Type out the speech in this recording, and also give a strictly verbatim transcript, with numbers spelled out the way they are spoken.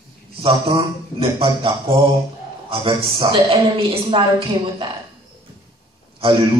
Satan n'est pas d'accord avec ça. The enemy is not okay with that. Alléluia.